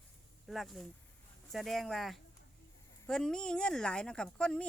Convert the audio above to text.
ลักนี่แสดงว่า เพิ่นมีเงินหลายเนาะค่ะคนมี